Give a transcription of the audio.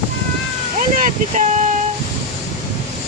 Hello Adrita.